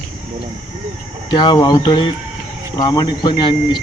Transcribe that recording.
त्या वावटळीत प्रामाणिकपणे आणि.